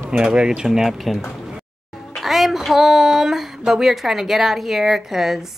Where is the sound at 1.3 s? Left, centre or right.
Centre.